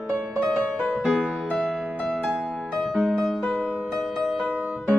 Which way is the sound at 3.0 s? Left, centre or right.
Centre.